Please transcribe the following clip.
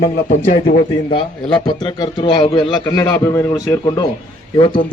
ಮಂಗಲ ಪಂಚಾಯತಿ ವತಿಯಿಂದ ಎಲ್ಲ ಪತ್ರಕರ್ತರು ಹಾಗೂ ಎಲ್ಲ ಕನ್ನಡ ಅಭಿಮಾನಿಗಳು ಸೇರಿಕೊಂಡು ಇವತ್ತೊಂದು.